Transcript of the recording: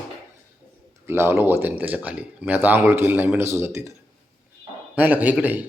लावलं होत्याने त्याच्या खाली. मी आता आंघोळ केली नाही, मी नसू जात तिथं. नाही का इकडे.